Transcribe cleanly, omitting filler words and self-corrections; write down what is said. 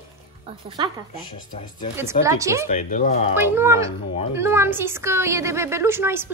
O să fac asta. Și asta Îți place? Asta e de la Păi nu am zis că e de bebeluș, nu ai spus.